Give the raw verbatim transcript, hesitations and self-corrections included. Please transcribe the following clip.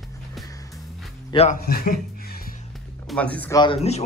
Ja, man sieht es gerade nicht.